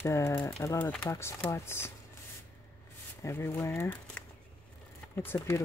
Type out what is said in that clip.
A lot of tuck spots everywhere. It's a beautiful.